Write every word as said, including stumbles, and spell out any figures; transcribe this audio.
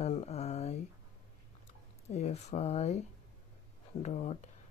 I F I dot.